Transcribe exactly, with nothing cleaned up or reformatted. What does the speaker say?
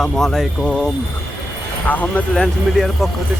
আসসালামু আলাইকুম। আহমেদ ল্যান্ড মিডিয়ার পক্ষ থেকে।